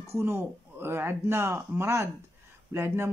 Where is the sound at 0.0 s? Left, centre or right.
Right.